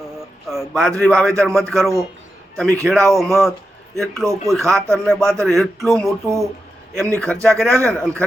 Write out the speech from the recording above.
બાજરી વાવેતર મત કરો, તમે ખેડાવો મત, એટલો કોઈ ખાતર ને બાતર એટલું મોટું એમની ખર્ચા કર્યા છે ને અને.